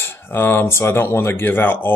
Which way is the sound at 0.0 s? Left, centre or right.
Left.